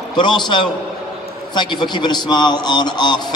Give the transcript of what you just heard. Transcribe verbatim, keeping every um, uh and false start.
But also, thank you for keeping a smile on our face.